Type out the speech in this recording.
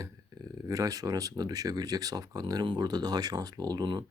Viraj sonrasında düşebilecek safkanların burada daha şanslı olduğunu.